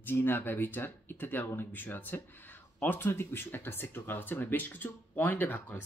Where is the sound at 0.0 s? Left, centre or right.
Left.